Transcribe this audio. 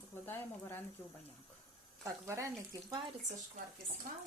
Викладаємо вареники у баняк. Так, вареники варяться, шкварки смажаться.